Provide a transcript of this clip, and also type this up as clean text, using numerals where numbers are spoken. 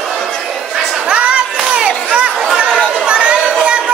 Vai, Cris! Corre,